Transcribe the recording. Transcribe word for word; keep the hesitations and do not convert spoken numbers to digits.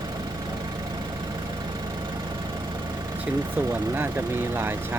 ชิ้นส่วนน่าจะมีหลายชั้น